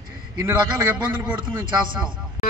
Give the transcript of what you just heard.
ఇన్ని రకాల ఇబ్బందులు పడుతూ మేము చేస్తున్నాం.